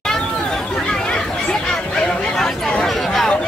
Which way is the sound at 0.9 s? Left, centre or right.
Centre.